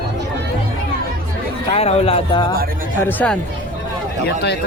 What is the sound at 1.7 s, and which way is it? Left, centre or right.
Speech, left.